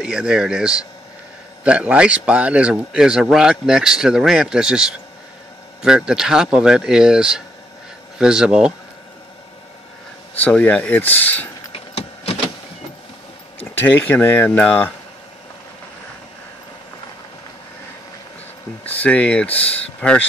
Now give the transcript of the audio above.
Yeah, there it is. That light spot is a rock next to the ramp that's just, the top of it is visible. So yeah, it's taken and you can see it's partially.